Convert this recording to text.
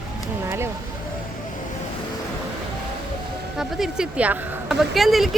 എന്നാലോ അപ്പൊ തിരിച്ചെത്തിയാ. അപ്പൊ എന്തെങ്കിലും.